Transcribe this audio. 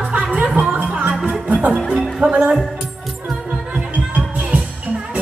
ฟันหรือคอขาด เข้ามาเลย